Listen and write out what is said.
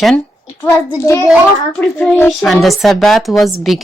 It was the day of preparation. And the Sabbath was begun.